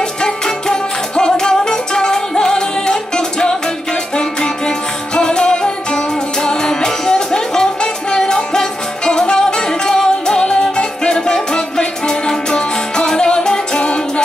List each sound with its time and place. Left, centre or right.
0.2 s music: centre